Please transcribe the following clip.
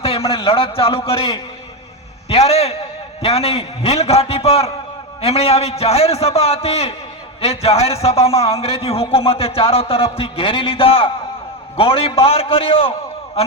એમણે લડત ચાલુ કરી. ત્યારે ત્યાંની હિલ ઘાટી પર એમની આવી જાહેર સભા હતી. એ જાહેર સભામાં અંગ્રેજી હુકુમતે ચારો તરફથી ઘેરી લીધા, ગોળીબાર કર્યો.